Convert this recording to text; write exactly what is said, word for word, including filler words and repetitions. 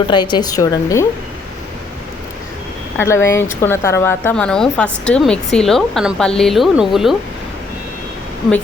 Try చేసి చూడండి. అట్లా వేయించుకున్న తర్వాత మనం ఫస్ట్ మిక్సీలో మనం పల్లీలు, నువ్వులు మిక్సీ.